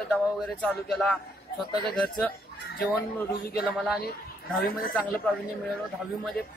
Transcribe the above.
दवा वगैरे चालू केला, स्वतःच्या घरचं जेवण रुजू केलं मला आणि दहावीमध्ये चांगलं प्रावीण्य मिळवलं. दहावीमध्ये.